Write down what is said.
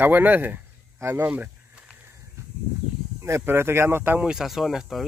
¿Está bueno ese? Ah, no, hombre. Pero estos ya no están muy sazones todavía.